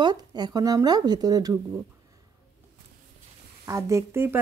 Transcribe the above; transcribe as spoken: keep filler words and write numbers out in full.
এখন আমরা ভেতরে ঢুকবো। আর দেখতেই।